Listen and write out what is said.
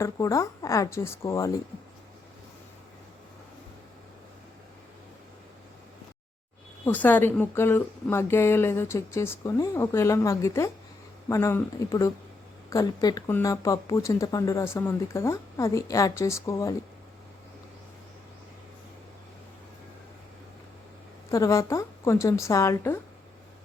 కూడా యాడ్ చేసుకోవాలి. ఒకసారి ముక్కలు మగ్గాయో లేదో చెక్ చేసుకొని, ఒకవేళ మగ్గితే మనం ఇప్పుడు కలిపి పెట్టుకున్న పప్పు చింతపండు రసం ఉంది కదా, అది యాడ్ చేసుకోవాలి. తర్వాత కొంచెం సాల్ట్.